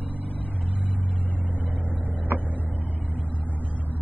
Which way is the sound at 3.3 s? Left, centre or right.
Left.